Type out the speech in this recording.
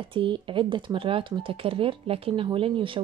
يأتي عدة مرات متكرر، لكنه لن يشوه.